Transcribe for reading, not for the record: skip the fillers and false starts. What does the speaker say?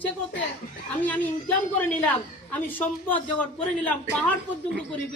করতে আমি আমি ইনকাম করে নিলাম, আমি সম্পদ জোগাড় করে নিলাম, পাহাড় পর্যন্ত করে।